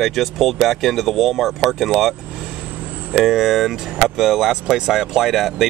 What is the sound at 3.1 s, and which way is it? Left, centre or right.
Speech, centre.